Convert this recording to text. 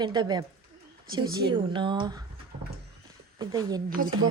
เป็นแต่แบบชิลๆเนาะ เป็นแต่เย็นดีแท้